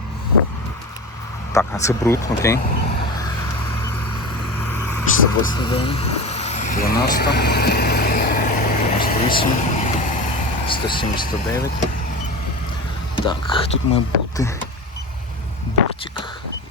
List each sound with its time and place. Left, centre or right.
1.5 s speech: centre
4.5 s vehicle: centre; by 9.1 s left
9.3 s speech: centre
13.1 s speech: centre